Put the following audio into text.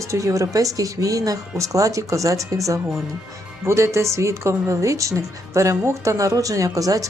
У європейських війнах у складі козацьких загонів. Будете свідком величних перемог та народження козацької.